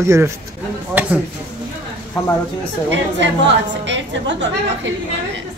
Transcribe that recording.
گرفت. آقای سیفی، می‌خوام براتون یه سرم بزنم. ارتباط با بیمار خیلی مهمه.